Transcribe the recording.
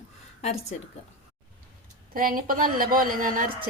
അരച്ചെടുക്കുക. തേങ്ങ ഇപ്പം നല്ല പോലെ ഞാൻ.